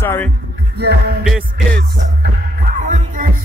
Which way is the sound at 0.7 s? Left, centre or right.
Right.